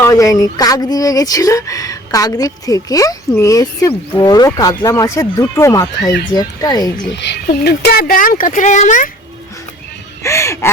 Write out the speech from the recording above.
পাওয়া যায়নি, কাকদ্বীপে গেছিল, কাকদ্বীপ থেকে নিয়ে এসছে বড় কাতলা মাছের দুটো মাথা, এই যে একটা, এই যে দুটো দাম কত টাকা মা?